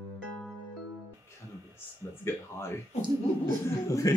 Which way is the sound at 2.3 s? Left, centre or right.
Left.